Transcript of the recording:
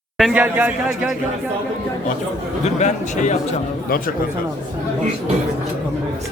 Sen gel gel gel gel gel gel gel. Dur, ben şey yapacağım. Ne yapacak kanka?